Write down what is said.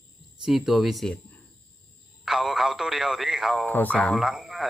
สี่ตัววิเศษ เขาตัวเดียวที่เขา เข้าสาม หลัง